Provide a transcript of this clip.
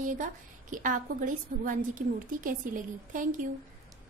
कि आपको गणेश भगवान जी की मूर्ति कैसी लगी। Thank you.